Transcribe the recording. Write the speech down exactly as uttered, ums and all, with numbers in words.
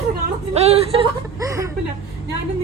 കാണത്തില്ല. കുഴപ്പമില്ല. ഞാനും.